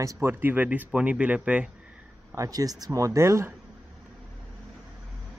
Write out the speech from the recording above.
Sportive disponibile pe acest model.